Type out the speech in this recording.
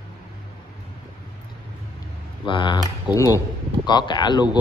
Và củ nguồn có cả logo.